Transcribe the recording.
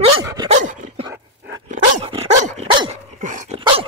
(no speech)